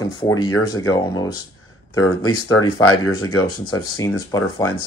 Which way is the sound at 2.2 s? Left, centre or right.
Left.